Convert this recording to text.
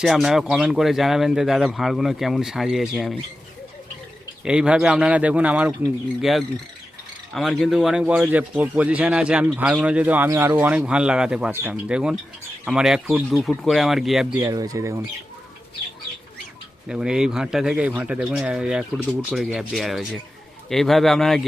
আপনারা কমেন্ট করে জানাবেন যে দাদা ভাঁড়গুলো কেমন সাজিয়েছি আমি। এইভাবে আপনারা দেখুন, আমার কিন্তু অনেক বড় যে পজিশান আছে, আমি ভাঁড়গুলো যদি আমি আরও অনেক ভাঁড় লাগাতে পারতাম। দেখুন আমার 1 ফুট 2 ফুট করে আমার গ্যাপ দেওয়া রয়েছে। দেখুন দেখুন এই ভাঁড়টা থেকে এই ভাঁড়টা দেখুন 1 ফুট 2 ফুট করে গ্যাপ দেওয়া রয়েছে। এইভাবে আপনারা।